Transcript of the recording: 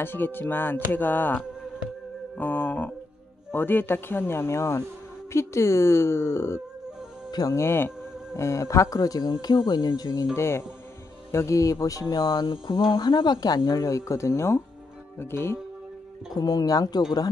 아시겠지만 제가 어디에다 키웠냐면 피트 병에 밖으로 지금 키우고 있는 중인데, 여기 보시면 구멍 하나밖에 안 열려 있거든요. 여기 구멍 양쪽으로.